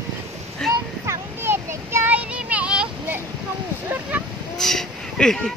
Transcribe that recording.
Lên sóng biển để chơi đi mẹ. Mẹ không ướt lắm.